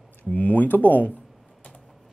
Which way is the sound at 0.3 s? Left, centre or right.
Left.